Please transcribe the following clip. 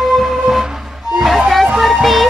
Los transportistas.